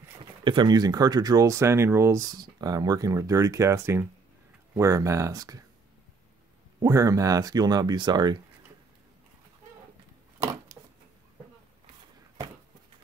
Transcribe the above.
If I'm using cartridge rolls, sanding rolls, I'm working with dirty casting, wear a mask. Wear a mask, you'll not be sorry.